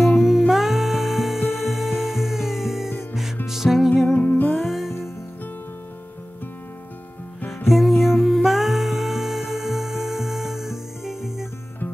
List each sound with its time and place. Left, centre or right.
0.0 s music: centre
4.1 s music: left
4.6 s music: centre
7.4 s music: centre